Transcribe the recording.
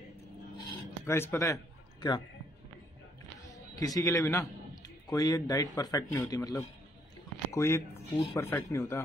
Guys पता है क्या, किसी के लिए भी ना कोई एक डाइट परफेक्ट नहीं होती, मतलब कोई एक फूड परफेक्ट नहीं होता।